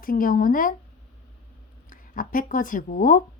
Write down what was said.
같은 경우는 앞에 거 제곱.